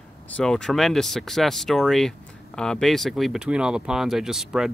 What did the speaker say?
So tremendous success story. Basically, between all the ponds, I just spread